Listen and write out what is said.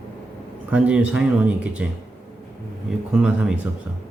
반지름 3인 원이 있겠지? 6,3이 있어 없어?